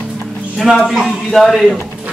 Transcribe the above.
မြန်မာပြည်သူပြည်သားတွေ။